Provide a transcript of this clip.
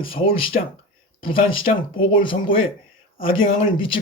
서울시장, 부산시장 보궐선거에 악영향을 미칠.